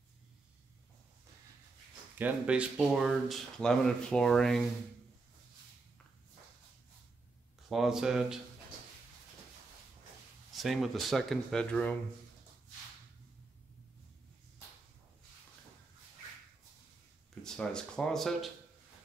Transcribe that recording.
Again, baseboards, laminate flooring, closet. Same with the second bedroom. Good size closet.